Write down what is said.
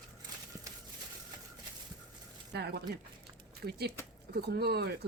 네, 알고 봤더니 그 윗집 그 건물 그.